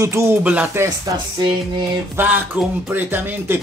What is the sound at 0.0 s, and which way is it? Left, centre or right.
Speech, right.